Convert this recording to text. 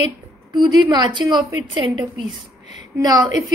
To the matching of its centerpiece. Now, if